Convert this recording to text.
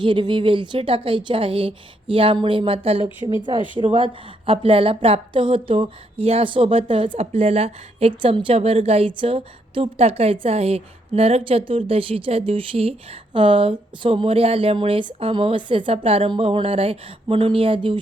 हिरवी वेलची टाकायची आहे. यामुळे माता लक्ष्मीचा आशीर्वाद आपल्याला प्राप्त होतो. यासोबतच आपल्याला एक चमचाभर गाईचं तूप टाकायचं आहे. नरक चतुर्दशीच्या दिवशी सोमवारी आल्यामुळे अमावस्येचा प्रारंभ होणार आहे, म्हणून या दिवशी.